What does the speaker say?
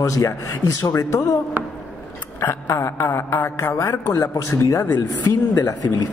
Y sobre todo a acabar con la posibilidad del fin de la civilización.